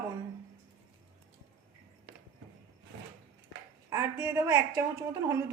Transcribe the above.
আর দিয়ে দেবো 1 চামচ মতন হলুদ।